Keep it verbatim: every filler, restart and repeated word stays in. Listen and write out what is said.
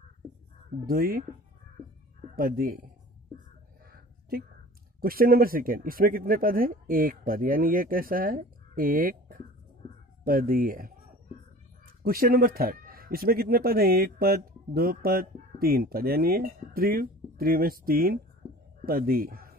द्विपदी। ठीक, question number second, इसमें कितने पद हैं? एक पद, यानी ये कैसा है? एक पदीय। Question number third, इसमें कितने पद हैं? एक पद, दो पद, तीन पद, यानी ये त्रि त्रि में तीन पदी।